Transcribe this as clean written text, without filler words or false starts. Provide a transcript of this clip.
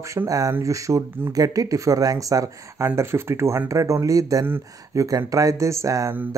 And you should get it if your ranks are under 5200 only, then you can try this. And